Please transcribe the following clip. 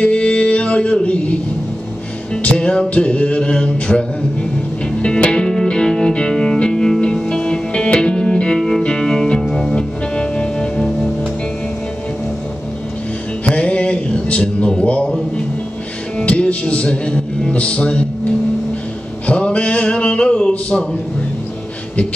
Failure, tempted and tried. Hands in the water, dishes in the sink, humming an old song. You